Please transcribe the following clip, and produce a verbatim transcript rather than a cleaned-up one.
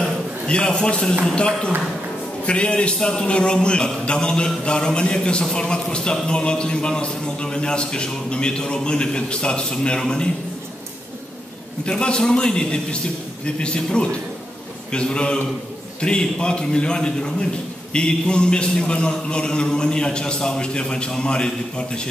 Ea a fost rezultatul creării statului român. Dar, Moldo- dar România, când s-a format cu stat, nu a luat limba noastră moldovenească și a numit-o română pentru statul se numea România? Întrebați românii de peste, de peste Prut, că-s vreo trei patru milioane de români. Ei cum numesc limba lor în România aceasta a lui Ștefan cel Mare, de partea aceea?